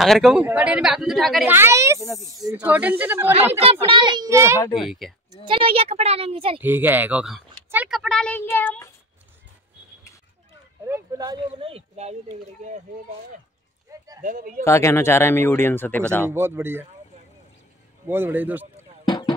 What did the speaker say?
अगर कहूँ बड़े ने बात उठा कर गाइस छोटे से तो बोले कपड़ा लेंगे। ठीक है चलो ये कपड़ा लेंगे, चल ठीक है चल कपड़ा लेंगे हम। अरे प्लाजो नहीं, प्लाजो देख रहे क्या है। क्या कहना चाह रहे हैं मेरी ऑडियंस से बताओ। बहुत बढ़िया, बहुत बढ़िया दोस्त।